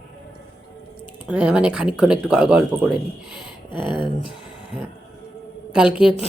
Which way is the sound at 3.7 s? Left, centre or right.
Left.